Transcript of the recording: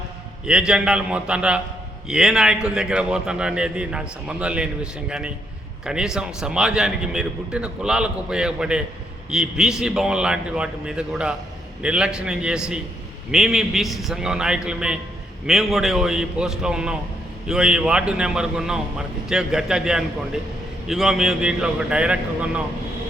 ఏ జెండాలు మోతాండ్రా, ఏ నాయకుల దగ్గర పోతాండ్రా అనేది నాకు సంబంధం లేని విషయం. కానీ కనీసం సమాజానికి మీరు పుట్టిన కులాలకు ఉపయోగపడే ఈ బీసీ భవన్ లాంటి వాటి మీద కూడా నిర్లక్ష్యం చేసి, మేము ఈ బీసీ సంఘం నాయకులమే, మేము కూడా ఈ పోస్ట్లో ఉన్నాం, ఇగో ఈ వార్డు నెంబర్కి ఉన్నాం, మనకి ఇచ్చే గతి అదే అనుకోండి, ఇగో మేము దీంట్లో ఒక డైరెక్టర్గా ఉన్నాం.